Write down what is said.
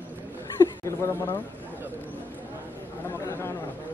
వెళ్ళిపోదాం మనం.